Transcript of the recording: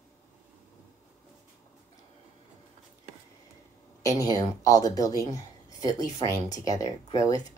In whom all the building fitly framed together groweth